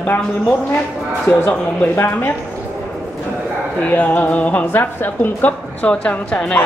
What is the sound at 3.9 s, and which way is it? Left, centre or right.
A woman's voice, left.